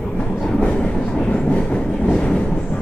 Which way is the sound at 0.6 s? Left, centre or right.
Centre.